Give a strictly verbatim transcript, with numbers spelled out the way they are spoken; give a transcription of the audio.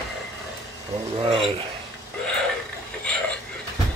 All right.